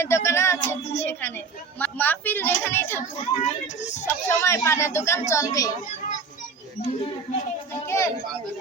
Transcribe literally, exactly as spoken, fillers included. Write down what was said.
দোকান আছে সেখানে। মাহফিল যেখানেই থাকুক, সবসময় পানের দোকান চলবে। আঙ্কেল।